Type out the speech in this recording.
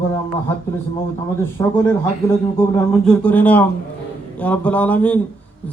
আমরা হাত তুলেছি মাবুদ, আমাদের সকলের হাতগুলো তুমি কবুল আর মঞ্জুর করে নাও ইয়া রাব্বাল আলামিন।